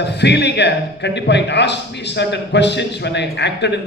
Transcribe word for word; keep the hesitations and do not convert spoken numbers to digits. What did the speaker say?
ஃபீலிங்கை கண்டிப்பாக it asked me certain questions when I acted in.